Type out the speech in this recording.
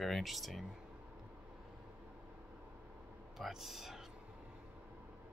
Very interesting. But.